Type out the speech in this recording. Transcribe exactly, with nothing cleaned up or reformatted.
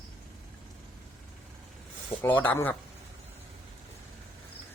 หกล้อดำครับ